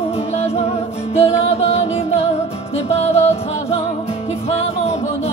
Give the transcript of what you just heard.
De la joie, de la bonne humeur, ce n'est pas votre argent qui fera mon bonheur.